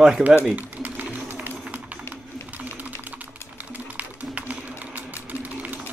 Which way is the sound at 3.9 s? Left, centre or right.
Right.